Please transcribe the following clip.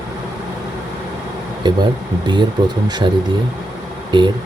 এবার বি এর প্রথম সারি দিয়ে এর।